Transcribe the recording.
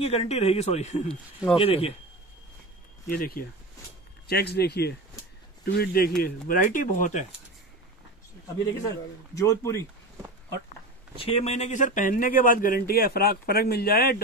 की गारंटी रहेगी, सॉरी। ये देखिए, ये देखिए, चेक्स देखिए, ट्वीट देखिए, वैरायटी बहुत है। अभी देखिए सर जोधपुरी, और 6 महीने की सर पहनने के बाद गारंटी है, फर्क मिल जाए।